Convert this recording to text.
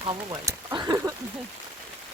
다 먹어야겠다.